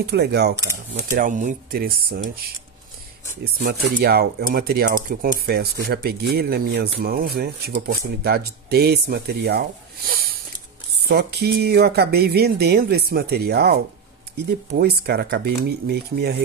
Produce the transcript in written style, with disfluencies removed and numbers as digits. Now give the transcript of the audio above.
Muito legal, cara. Um material muito interessante. Esse material é um material que eu confesso que eu já peguei ele nas minhas mãos, né? Tive a oportunidade de ter esse material. Só que eu acabei vendendo esse material e depois, cara, acabei meio que me